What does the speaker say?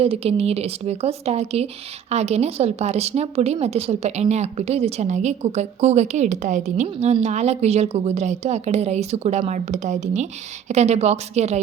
ಅದಕ್ಕೆ ನೀರು ಎಷ್ಟು ಬೇಕೋ ಅಷ್ಟು ಹಾಕಿ, ಹಾಗೆಯೇ ಸ್ವಲ್ಪ ಅರಶಿನ ಪುಡಿ ಮತ್ತು ಸ್ವಲ್ಪ ಎಣ್ಣೆ ಹಾಕ್ಬಿಟ್ಟು ಇದು ಚೆನ್ನಾಗಿ ಕೂಗಕ್ಕೆ ಇಡ್ತಾಯಿದ್ದೀನಿ. ಒಂದು 4 ವಿಷಲ್ ಕೂಗಿದ್ರೆ ಆಯಿತು. ಆ ಕಡೆ ರೈಸು ಕೂಡ ಮಾಡಿಬಿಡ್ತಾಯಿದ್ದೀನಿ, ಯಾಕಂದರೆ ಬಾಕ್ಸ್ಗೆ.